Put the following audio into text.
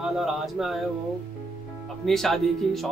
और आज मैं आया हूँ अपनी शादी की।